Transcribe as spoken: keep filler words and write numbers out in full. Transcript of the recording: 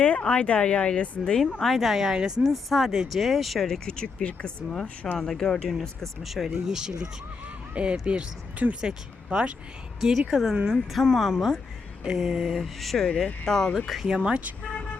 Ayder Yaylası'ndayım. Ayder Yaylası'nın sadece şöyle küçük bir kısmı, şu anda gördüğünüz kısmı şöyle yeşillik bir tümsek var. Geri kalanının tamamı şöyle dağlık, yamaç.